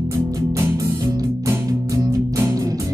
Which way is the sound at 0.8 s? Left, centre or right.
Right.